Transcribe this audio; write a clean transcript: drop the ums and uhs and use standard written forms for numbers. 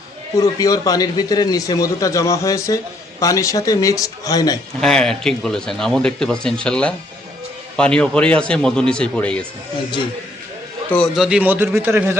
পুরো পিওর পানির ভিতরে নিচে মধুটা জমা হয়েছে, পানির সাথে মিক্সড হয় নাই। হ্যাঁ, ঠিক বলেছেন, আমিও দেখতে পাচ্ছি ইনশাল্লাহ পানি ওপরেই আছে, মধু নিচেই পড়ে গেছে। জি, তো যদি মধুর ভিতরে ভেজাল।